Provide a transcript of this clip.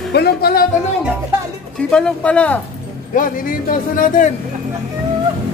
Balong pala, Balong! Si Balong pala. Yan, ini-endorso natin.